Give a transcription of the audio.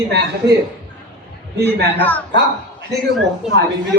แมนครับพี่ พี่แมนครับ ครับ อันนี้คือผมถ่ายเป็นวิดี